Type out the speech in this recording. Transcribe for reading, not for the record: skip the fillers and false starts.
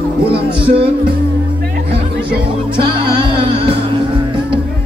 Well, I'm certain it happens all the time.